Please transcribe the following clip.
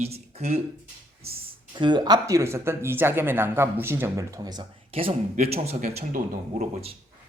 그 앞뒤로 있었던 이자겸의 난과 무신정변을 통해서 계속 묘청서경 천도운동을 물어보지.